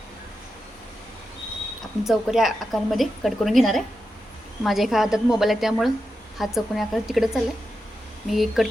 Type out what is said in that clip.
आपण चौकोनी आकारामध्ये कट करून घेणार आहे. माझ्या एका हातात मोबाईल आहे, त्यामुळं हा चौकोनी आकार तिकडे चालला आहे. मी कट.